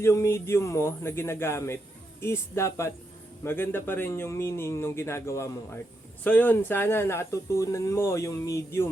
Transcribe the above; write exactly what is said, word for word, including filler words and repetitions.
Yung medium mo na ginagamit is dapat maganda pa rin yung meaning ng ginagawa mong art. So yun, sana nakatutunan mo yung medium.